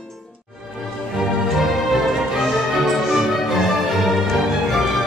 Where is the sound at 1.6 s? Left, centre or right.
Centre.